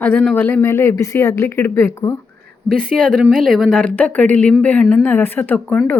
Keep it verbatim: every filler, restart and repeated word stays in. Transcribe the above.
ಅದನ್ನು ಒಲೆ ಮೇಲೆ ಬಿಸಿ ಆಗ್ಲಿಕ್ಕೆ ಇಡಬೇಕು. ಬಿಸಿ ಆದ್ರ ಮೇಲೆ ಒಂದು ಅರ್ಧ ಕಡಿ ಲಿಂಬೆ ಹಣ್ಣನ್ನು ರಸ ತಕ್ಕೊಂಡು.